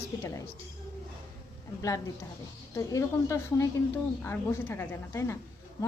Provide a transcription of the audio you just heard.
Hospitalised, blood দিতে হবে। তো এরকমটা শুনে কিন্তু আর বসে থাকা যায় না, তাই না?